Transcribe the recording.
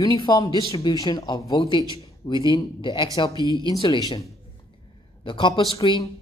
Uniform distribution of voltage within the XLPE insulation. The copper screen